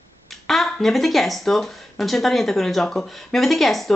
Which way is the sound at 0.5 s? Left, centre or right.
Centre.